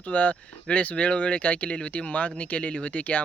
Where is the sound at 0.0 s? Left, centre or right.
Left.